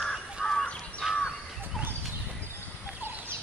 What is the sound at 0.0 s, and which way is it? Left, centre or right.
Crow, centre.